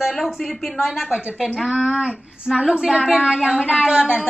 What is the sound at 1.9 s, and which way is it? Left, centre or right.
A woman's voice, right.